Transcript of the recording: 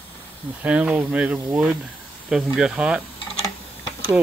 This handle is made of wood, doesn't get hot. It's a little